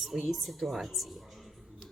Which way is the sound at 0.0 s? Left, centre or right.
Centre.